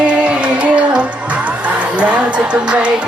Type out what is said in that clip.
ยวอ่านแล้วเธอก็ไม่